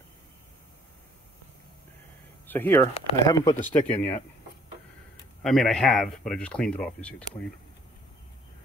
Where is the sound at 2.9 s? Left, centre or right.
Left.